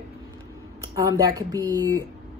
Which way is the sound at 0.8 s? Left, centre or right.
Centre.